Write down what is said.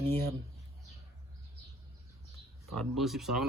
นี้ครับ ถอดเบอร์12